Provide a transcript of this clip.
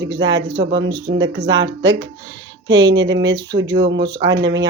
Güzelce sobanın üstünde kızarttık. Peynirimiz, sucuğumuz, annemin.